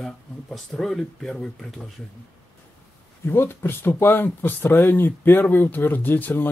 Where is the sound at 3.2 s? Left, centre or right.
Left.